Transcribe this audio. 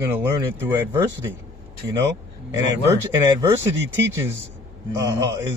Gonna learn it through adversity, you know, and adversity teaches.